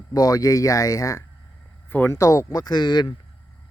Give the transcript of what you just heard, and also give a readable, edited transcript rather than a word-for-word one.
บ่อใหญ่ๆฮะ ฝนตกเมื่อคืน